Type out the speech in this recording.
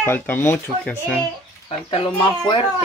Falta mucho que hacer. Falta lo más fuerte.